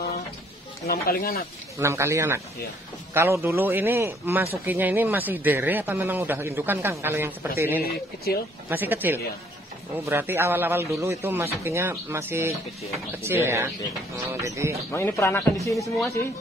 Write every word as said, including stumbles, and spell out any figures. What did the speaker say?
Enam kali anak. Enam kali anak. Iya. Kalau dulu ini masukinya ini masih dere apa memang udah indukan, Kang? Kalau yang seperti masih ini nih? Kecil. Masih kecil? Iya. Oh, berarti awal-awal dulu itu masukinnya masih kecil, masih dere, kecil ya. Dere. Oh, jadi Emang ini peranakan di sini semua sih.